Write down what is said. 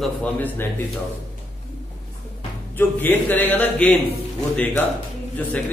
The firm is 90,000. जो gain करेगा ना, गेन वो देगा, जो।